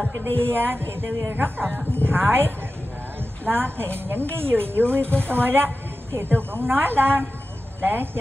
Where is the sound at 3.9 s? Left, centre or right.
Right.